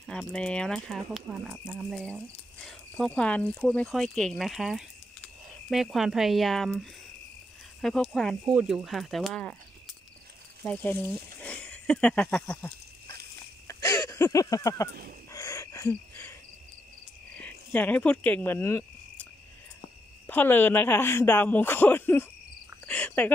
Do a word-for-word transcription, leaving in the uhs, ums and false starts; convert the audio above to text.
อาบแล้วนะคะพ่อควานอาบน้ำแล้ว พ่อควานพูดไม่ค่อยเก่งนะคะ แม่ควานพยายาม ให้พ่อควานพูดอยู่ค่ะ แต่ว่า ได้แค่นี้ อยากให้พูดเก่งเหมือน พ่อเลินนะคะ ดาวมงคล แต่ก็